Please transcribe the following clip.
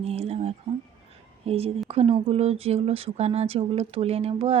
নিয়ে এলাম এখন। এই যে দেখুন, ওগুলো যেগুলো শুকানো আছে ওগুলো তুলে নেব।